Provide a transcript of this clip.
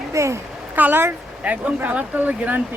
Colour একদম colour টালার guarantee.